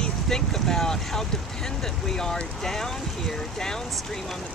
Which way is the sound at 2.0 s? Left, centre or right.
Centre.